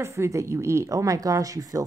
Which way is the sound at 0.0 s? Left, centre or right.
Right.